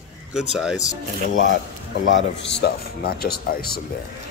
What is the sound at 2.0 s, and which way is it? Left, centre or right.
Speech, left.